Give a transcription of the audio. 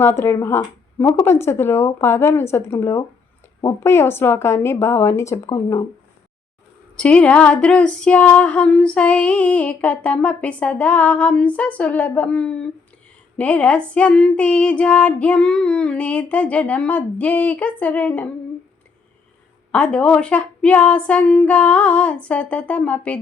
మాత్రే నమః. మూకపంచశతిలో పాదాల శతకంలో 30వ శ్లోకాన్ని భావాన్ని చెప్పుకుంటున్నాం. చిరాదృశ్యాహంసై కథమపి సదా హంస సులభం నిరస్యంతి జాడ్యం నీతజడమధ్యైక శరణం అదోష వ్యాసంగా సతతమపి.